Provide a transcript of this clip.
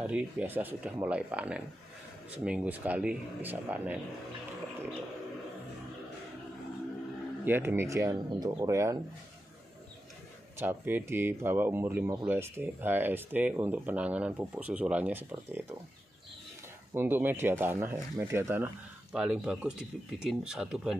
Hari biasa sudah mulai panen, seminggu sekali bisa panen seperti itu. Ya, demikian untuk uraian cabai di bawah umur 50 HST untuk penanganan pupuk susulannya seperti itu. Untuk media tanah ya, media tanah paling bagus dibikin 1:1.